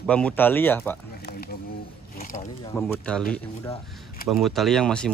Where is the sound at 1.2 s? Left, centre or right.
Left.